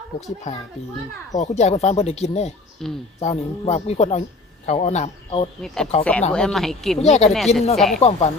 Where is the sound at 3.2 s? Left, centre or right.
Left.